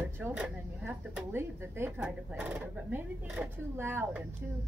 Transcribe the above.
Children, and you have to believe that they tried to play with her, but maybe they were too loud and too